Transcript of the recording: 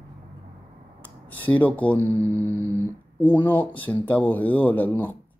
0,1 centavos de dólar, unos